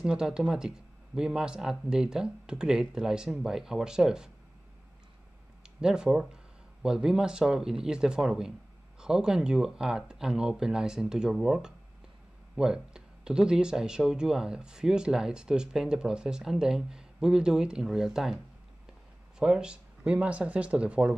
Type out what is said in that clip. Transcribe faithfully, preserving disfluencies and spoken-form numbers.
Not automatic. We must add data to create the license by ourselves. Therefore, what we must solve is the following. How can you add an open license to your work? Well, to do this, I show you a few slides to explain the process and then we will do it in real time. First, we must access to the following.